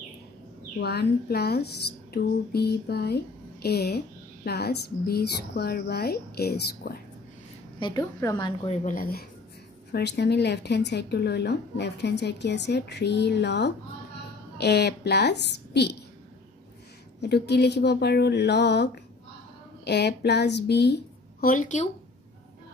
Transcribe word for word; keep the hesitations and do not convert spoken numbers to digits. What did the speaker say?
One plus two b by a plus b square by a square, সেইটো প্ৰমাণ কৰিব লাগে। ফাৰ্ষ্ট আমি লেফ্ট হেণ্ড ছাইডটো লৈ লওঁ। Left hand side কি আছে? Three log a plus b. এইটো কি লিখিব পাৰোঁ? Log a plus b whole cube.